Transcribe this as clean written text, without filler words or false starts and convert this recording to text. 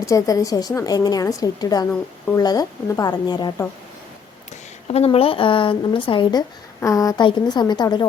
അടിച്ചെടുത്തതിന് ശേഷം എങ്ങനെയാണ് സ്ലിറ്റ് ഇടാന്നുള്ളത് ഒന്ന് പറഞ്ഞുതരാം കേട്ടോ. അപ്പോൾ നമ്മൾ സൈഡ് തയ്ക്കുന്ന സമയത്ത് അവിടെ ഒരു